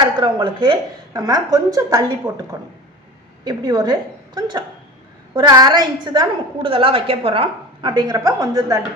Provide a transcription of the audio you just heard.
இருக்கிறவங்களுக்கு நம்ம கொஞ்சம் தள்ளி போட்டுக்கணும். இப்படி ஒரு கொஞ்சம் ஒரு அரை இன்ச்சு தான் நம்ம கூடுதலாக வைக்க போகிறோம். அப்படிங்கிறப்ப கொஞ்சம் தள்ளி.